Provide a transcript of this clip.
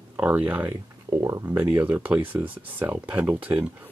REI or many other places sell Pendleton.